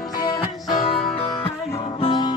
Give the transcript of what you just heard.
先生，还有。